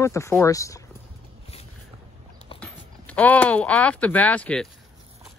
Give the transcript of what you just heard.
With the forced. Oh, off the basket.